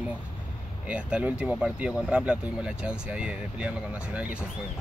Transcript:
Hasta el último partido con Rampla tuvimos la chance ahí de pelearlo con Nacional, que se fue.